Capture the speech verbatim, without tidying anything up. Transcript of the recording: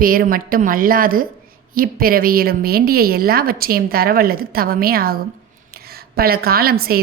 பேறு மட்டும் அல்லாது இப்பிறவியிலும் வேண்டிய எல்லாவற்றையும் தரவல்லது தவமே ஆகும். பல காலம் செய்த.